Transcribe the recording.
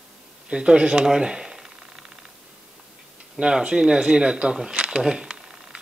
Eli toisin sanoen nämä on siinä ja siinä, että onko toi.